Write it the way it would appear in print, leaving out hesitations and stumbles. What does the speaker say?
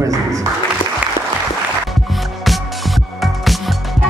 Prisons.